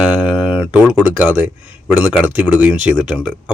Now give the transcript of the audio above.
Toll കൊടുക്കാതെ ഇവിടുന്ന് കടത്തിവിടുകയും ചെയ്തിട്ടുണ്ട്.